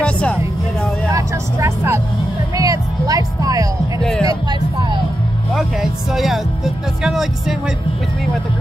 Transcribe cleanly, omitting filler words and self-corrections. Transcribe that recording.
Dress up, you know, yeah. Not just dress up. For me, it's lifestyle, and it's good lifestyle. Okay, so yeah, that's kind of like the same way with me with the